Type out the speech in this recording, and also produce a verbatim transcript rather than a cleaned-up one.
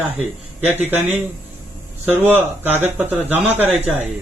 आहे. या ठिकाणी सर्व कागदपत्र जमा करायचे आहे.